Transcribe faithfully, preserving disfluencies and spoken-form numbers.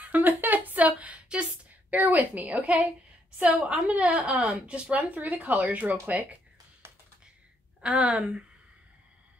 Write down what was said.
So just bear with me, okay? So I'm gonna um, just run through the colors real quick. Um,